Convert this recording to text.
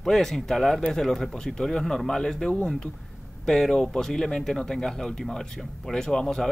Puedes instalar desde los repositorios normales de Ubuntu, pero posiblemente no tengas la última versión. Por eso vamos a